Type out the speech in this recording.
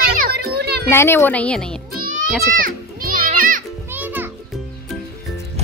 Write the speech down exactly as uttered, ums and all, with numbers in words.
नहीं नहीं वो नहीं है, नहीं है, यहाँ से चल।